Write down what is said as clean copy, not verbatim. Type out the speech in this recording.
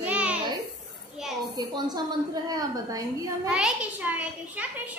Yes. Okay, कौन सा मंत्र है आप बताएंगी हमें? हरे कृष्णा हरे कृष्णा कृष्ण।